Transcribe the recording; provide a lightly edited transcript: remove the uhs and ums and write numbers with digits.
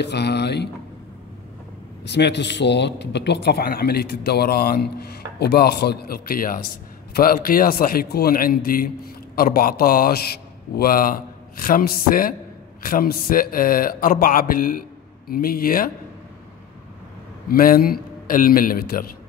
هاي سمعت الصوت، بتوقف عن عملية الدوران وباخذ القياس. فالقياس راح يكون عندي 14 و5 5 4% من المليمتر.